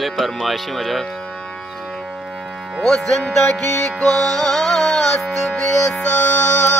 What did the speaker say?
فرمائشیں واجہ۔ او زندگی گوست بے حساب،